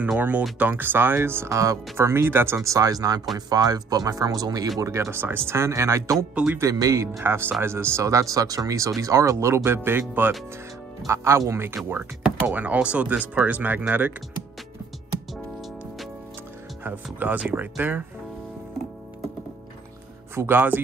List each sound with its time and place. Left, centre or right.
0.4 s speech: centre; by 6.1 s right
6.3 s speech: centre
6.6 s speech: right
7.1 s speech: right
11.1 s speech: right
12.7 s speech: centre
16.8 s speech: right
20.3 s speech: right